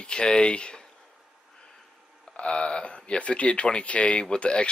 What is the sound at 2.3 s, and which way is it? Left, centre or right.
Speech, left.